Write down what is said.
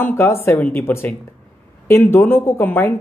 का 70%। इन दोनों को कंबाइन।